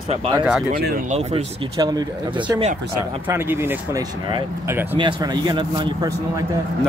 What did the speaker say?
Right by us. You're running in loafers. You're telling me. Just hear me out for a second. I'm trying to give you an explanation, all right? I got you. Let me ask right now. You got nothing on your personal like that? No.